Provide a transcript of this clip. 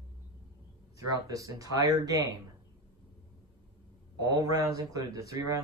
Throughout this entire game, all rounds included, the 3 rounds.